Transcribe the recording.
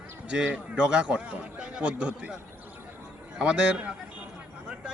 যে ডগা কর্তন পদ্ধতি। আমাদের।